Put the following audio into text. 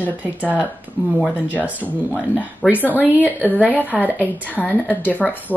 Should have picked up more than just one. Recently, they have had a ton of different